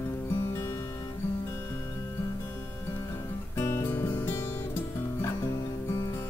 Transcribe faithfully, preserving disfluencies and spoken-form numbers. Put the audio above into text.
(no speech)